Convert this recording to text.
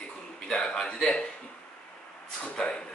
てくるみたいな感じで作ったらいいんです。